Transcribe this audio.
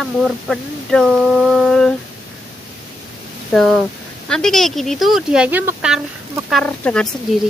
Jamur pendul. Tuh, nanti kayak gini tuh dianya mekar dengan sendiri.